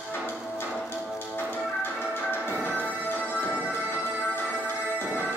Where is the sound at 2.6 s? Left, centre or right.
Left.